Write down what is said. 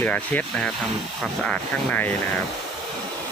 เหลือเช็ดนะครับทำความสะอาดข้างในนะครับ